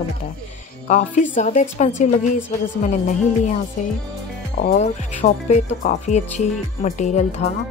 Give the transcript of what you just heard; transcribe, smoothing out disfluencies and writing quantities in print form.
बताया। काफ़ी ज़्यादा एक्सपेंसिव लगी, इस वजह से मैंने नहीं ली यहाँ से। और शॉप पे तो काफ़ी अच्छी मटेरियल था।